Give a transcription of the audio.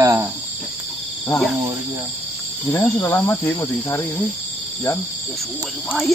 Nah, ya. Sebenarnya sudah lama di Mojongsari ini, Yan. Ya suwe lumayan.